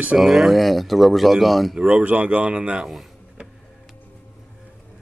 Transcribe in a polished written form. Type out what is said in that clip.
Oh yeah, the rubber's all gone. The rubber's all gone on that one.